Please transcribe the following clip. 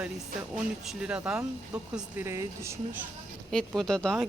İse 13 liradan 9 liraya düşmüş. Evet, burada da.